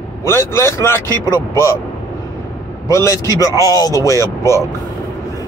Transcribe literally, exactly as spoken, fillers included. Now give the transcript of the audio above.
Well, let, let's not keep it a buck, but let's keep it all the way a buck.